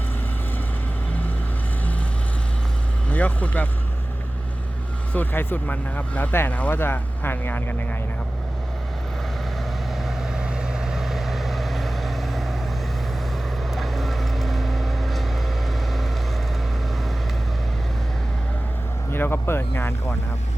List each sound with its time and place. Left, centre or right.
3.1 s speech: left
5.1 s speech: left
5.6 s speech: left
6.7 s speech: left
9.9 s vehicle: centre
13.7 s vehicle: centre
19.1 s a sound: left